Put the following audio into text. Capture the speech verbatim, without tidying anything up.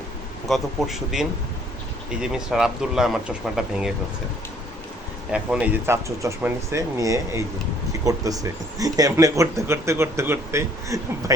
গত পরশু দিন এই যে মিস্টার আবদুল্লাহ আমার চশমাটা ভেঙে ফেলছে। এখন এই যে চাচু চশমা নিছে, নিয়ে এই যে কি করতেছে, এমনি করতে করতে করতে করতে।